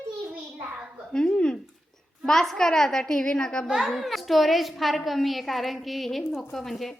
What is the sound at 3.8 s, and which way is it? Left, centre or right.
A woman's voice, centre.